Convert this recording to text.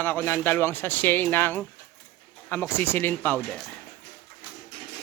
Ako ng dalawang sachet ng amoxicillin powder.